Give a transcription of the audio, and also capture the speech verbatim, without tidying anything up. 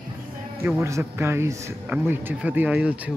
Yo, what is up, guys? I'm waiting for the aisle to